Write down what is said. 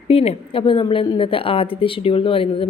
പിന്നെ അപ്പോൾ നമ്മൾ ഇന്നത്തെ ആദ്യത്തെ ഷെഡ്യൂൾ എന്ന് പറയുന്നത്.